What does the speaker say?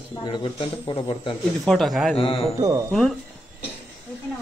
ఇక్కడ కొడుతుంటే ఫోటో పడతాను. ఇది ఫోటో కాదు. ఫోటో.